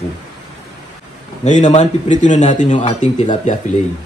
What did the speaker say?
Ngayon naman, piprito na natin yung ating tilapia fillet.